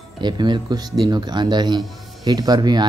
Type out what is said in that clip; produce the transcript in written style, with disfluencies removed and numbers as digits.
ये फीमेल कुछ दिनों के अंदर ही हीट पर भी।